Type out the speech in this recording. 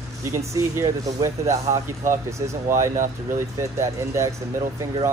You can see here that the width of that hockey puck just isn't wide enough to really fit that index and middle finger.